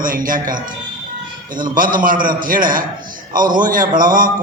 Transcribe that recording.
ಹಿಂಗ್ಯಾಕೆ ಅಂತ, ಇದನ್ನು ಬಂದ್ ಮಾಡ್ರಿ ಅಂತ ಹೇಳಿ ಅವ್ರು ಹೋಗಿ ಬೆಳಗಾವಿ.